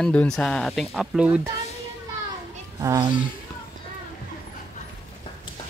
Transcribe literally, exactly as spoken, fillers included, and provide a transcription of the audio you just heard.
Dun sa ating upload. Um,